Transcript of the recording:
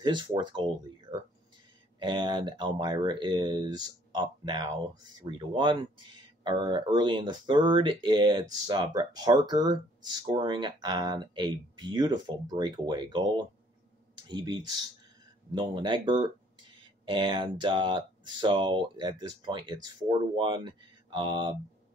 His fourth goal of the year. And Elmira is up now 3-1. Early in the third, it's Brett Parker scoring on a beautiful breakaway goal. He beats Nolan Egbert. And so at this point, it's 4-1.